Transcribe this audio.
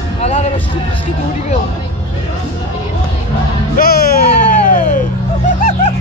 Maar laat hem eens goed schieten hoe hij wil. Hey!